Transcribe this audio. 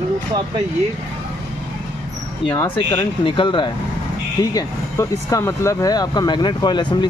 दोस्तों आपका ये यहाँ से करंट निकल रहा है, ठीक है, तो इसका मतलब है आपका magnet coil assembly.